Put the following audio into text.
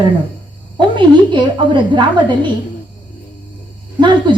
ಶರಣರು. ಒಮ್ಮೆ ಹೀಗೆ ಅವರ ಗ್ರಾಮದಲ್ಲಿ ನಾಲ್ಕು.